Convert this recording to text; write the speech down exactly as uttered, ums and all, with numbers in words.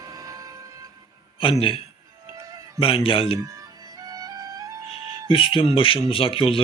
Anne, ben geldim. Üstüm başım uzak yollar.